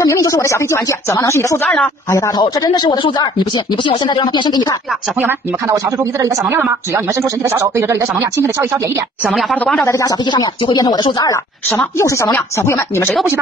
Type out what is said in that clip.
这明明就是我的小飞机玩具，怎么能是你的数字二呢？哎呀，大头，这真的是我的数字二！你不信？你不信，我现在就让它变身给你看。对了，小朋友们，你们看到我乔治猪鼻子这里的小能量了吗？只要你们伸出神奇的小手，对着这里的小能量轻轻的敲一敲，点一点，小能量发出的光照在这架小飞机上面，就会变成我的数字二了。什么？又是小能量？小朋友们，你们谁都不许。